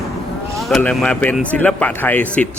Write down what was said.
ก็เลยมาเป็นศิลปะไทยศิษย์